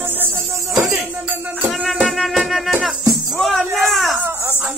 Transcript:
ఓ అన్నా.